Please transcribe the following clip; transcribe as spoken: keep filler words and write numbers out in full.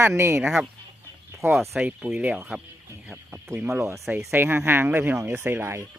านนี้นะครับ พ่อใส่ปุ๋ยแล้วครับนี่ครับเอาปุ๋ยมาหล่อใส่ใส่ห่างๆเลยพี่น้องอย่าใส่หลาย